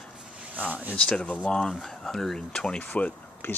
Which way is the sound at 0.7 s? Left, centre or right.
Right.